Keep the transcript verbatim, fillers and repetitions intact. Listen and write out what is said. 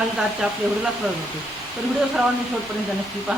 आजच्या आपल्या व्हिडिओला सुरुवात करतो. तर व्हिडिओ सर्वांनी शेवटपर्यंत नक्की पहा.